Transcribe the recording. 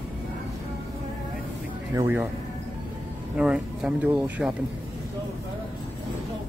Here we are. All right, time to do a little shopping.